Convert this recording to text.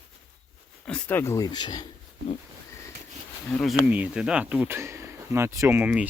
Ось так глибше. Ну, розумієте, да? Тут на цьому місці.